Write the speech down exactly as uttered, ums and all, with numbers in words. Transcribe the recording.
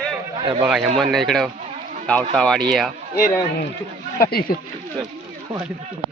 तर बघा, हेमंत इकडं लावता वाडी या.